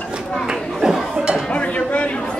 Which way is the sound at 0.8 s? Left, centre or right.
Centre.